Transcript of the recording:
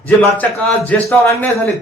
जे मागच्या काळात ज्येष्ठावर अन्याय झाले.